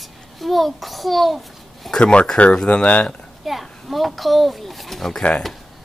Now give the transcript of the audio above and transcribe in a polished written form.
More curvy. Could more curved than that? Yeah, more curvy. Okay.